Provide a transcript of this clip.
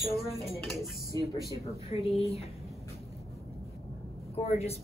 Showroom, and it is super, super pretty. Gorgeous.